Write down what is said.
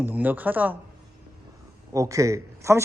넉넉하다. 오케이.